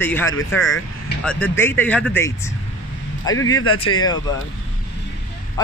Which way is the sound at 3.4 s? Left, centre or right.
Left.